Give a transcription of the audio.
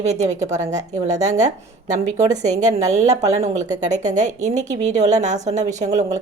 நைவேத்தியம் வைக்க போகிறேங்க. இவ்வளோதாங்க. நம்பிக்கையோடு செய்யுங்க, நல்ல பலன் உங்களுக்கு கிடைக்குங்க. இன்றைக்கி வீடியோவில் நான் சொன்ன விஷயங்கள் உங்களுக்கு.